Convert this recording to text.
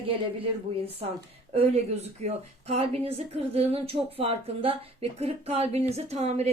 Gelebilir bu insan. Öyle gözüküyor. Kalbinizi kırdığının çok farkında ve kırık kalbinizi tamir